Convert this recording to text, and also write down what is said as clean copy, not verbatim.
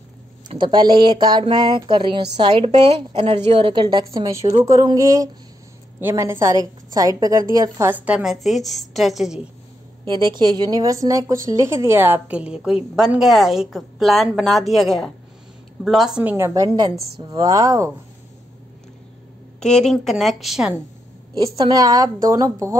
तो पहले ये कार्ड मैं कर रही हूँ साइड पे, energy oracle deck से मैं शुरू करूँगी। ये मैंने सारे साइड पे कर दिया। और फर्स्ट है मैसेज स्ट्रेटजी। ये देखिए यूनिवर्स ने कुछ लिख दिया है आपके लिए, कोई बन गया, एक प्लान बना दिया गया। Blossoming abundance, wow, caring connection. इस समय आप दोनों बहुत